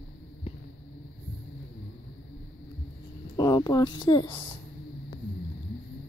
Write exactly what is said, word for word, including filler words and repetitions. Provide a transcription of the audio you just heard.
What about this?